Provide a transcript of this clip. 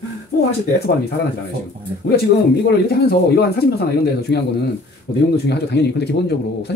For 하실 때 F 발음이 살아나지 않아요, 지금. 네. 우리가 지금 이걸 이렇게 하면서 이러한 사진묘사나 이런 데서 중요한 거는 뭐 내용도 중요하죠, 당연히. 근데 기본적으로 사진